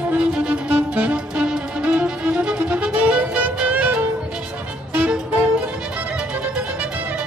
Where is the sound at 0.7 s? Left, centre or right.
Centre.